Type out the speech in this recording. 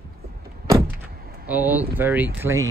All very clean.